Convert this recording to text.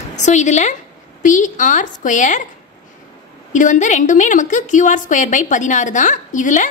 So இதில் PR square இது வந்து ரெண்டுமே நமக்கு QR square by 16 தான். இதில்.